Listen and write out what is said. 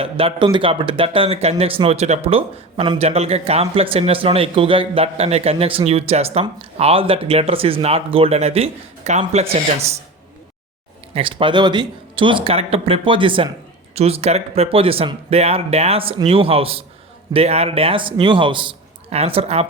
That ఉంది కాబట్టి that అనే కంజంక్షన్ వచ్చేటప్పుడు మనం జనరల్గా కాంప్లెక్స్ సెంటెన్స్లోనే ఎక్కువగా దట్ అనే కంజంక్షన్ యూజ్ చేస్తాం. All that glitters is not gold అనేది complex sentence. Next 10వది, choose correct preposition. Choose correct preposition. They are dash new house. They are dash new house. Answer.